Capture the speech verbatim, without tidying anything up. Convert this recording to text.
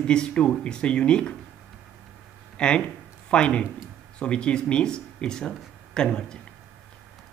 This two, it's a unique and finite, so which is means it's a convergent.